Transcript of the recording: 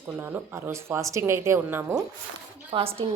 ఆ రోజు ఫాస్టింగ్ అయితే ఉన్నాము. ఫాస్టింగ్.